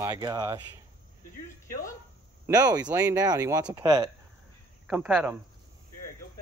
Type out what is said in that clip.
My gosh. Did you just kill him? No, he's laying down. He wants a pet. Come pet him. Here, go pet.